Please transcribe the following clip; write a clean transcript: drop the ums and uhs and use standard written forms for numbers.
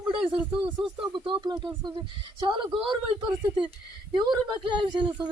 Sir, చూస్తాము తోపులాటారు స్వామి. చాలా ఘోరమైన పరిస్థితి. ఎవరు మాకు న్యాయం చేయలేదు స్వామి.